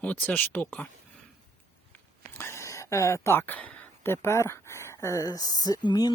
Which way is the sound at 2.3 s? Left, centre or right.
Left.